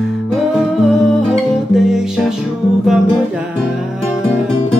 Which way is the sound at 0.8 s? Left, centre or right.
Centre.